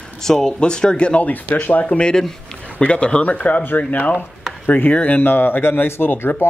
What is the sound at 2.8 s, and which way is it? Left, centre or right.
Speech, left.